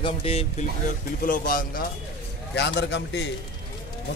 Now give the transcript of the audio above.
Committee పిలుపులో భాగంగా కేంద్ర కమిటీ.